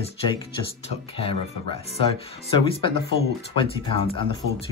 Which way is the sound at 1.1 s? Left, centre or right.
Centre.